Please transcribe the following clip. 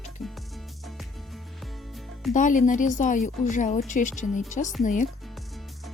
Далі нарізаю уже очищений часник.